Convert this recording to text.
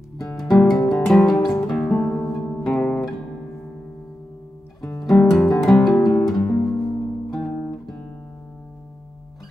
(no speech)